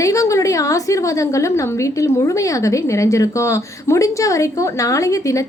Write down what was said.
தெய்வங்களுடைய ஆசீர்வாதங்களும் நம் வீட்டில் முழுமையாகவே நிறைஞ்சிருக்கும். முடிஞ்ச வரைக்கும் நாளைய தினத்தில்.